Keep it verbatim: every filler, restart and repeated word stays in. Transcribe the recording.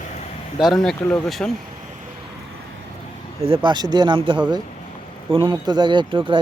দারুণ একটা লোকেশন। এই যে পাশে দিয়ে নামতে হবে, উন্মুক্ত জায়গায় একটু।